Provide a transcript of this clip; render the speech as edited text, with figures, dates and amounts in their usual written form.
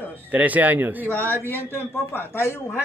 13 años. Y va viento en popa, está dibujando.